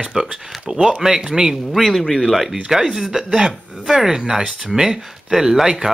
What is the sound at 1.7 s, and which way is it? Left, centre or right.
Speech, centre.